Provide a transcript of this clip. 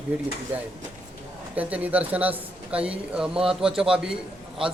भेट घेतलेली आहे. त्यांच्या निदर्शनास काही महत्त्वाच्या बाबी आज.